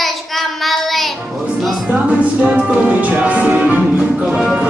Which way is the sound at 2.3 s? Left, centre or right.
Centre.